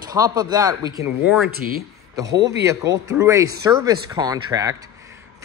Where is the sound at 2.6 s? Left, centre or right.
Centre.